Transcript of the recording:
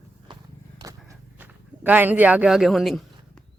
કાંઈ નથી, આગે આગે હુંદી.